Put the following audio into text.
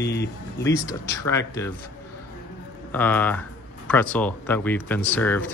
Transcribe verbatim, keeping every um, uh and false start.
The least attractive uh, pretzel that we've been served.